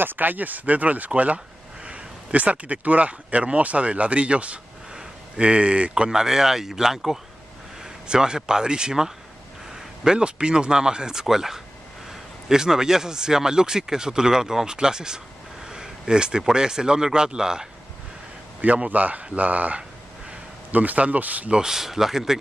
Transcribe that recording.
Las calles dentro de la escuela, esta arquitectura hermosa de ladrillos con madera y blanco, se me hace padrísima. Ven los pinos nada más en esta escuela. Es una belleza, se llama Luksic, que es otro lugar donde tomamos clases. Por ahí es el undergrad, digamos, donde están la gente.